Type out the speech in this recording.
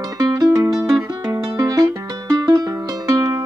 (no speech)